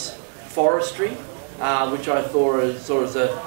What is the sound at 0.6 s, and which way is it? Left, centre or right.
Speech, centre.